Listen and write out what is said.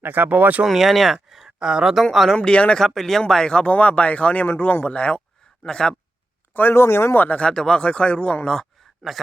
นะครับ เพราะว่าช่วงนี้เนี่ยเราต้องเอาน้ำเลี้ยงนะครับ ไปเลี้ยงใบเขาเพราะว่าใบเขาเนี่ยมันร่วงหมดแล้วนะครับ ก็ร่วงยังไม่หมดนะครับ แต่ว่าค่อยๆร่วงเนาะนะครับ